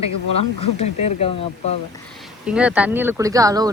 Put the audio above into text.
போகலான்னு கூப்பிட்டுட்டே இருக்காங்க அப்பாவை. இங்கே தண்ணியில் குளிக்க அளவு.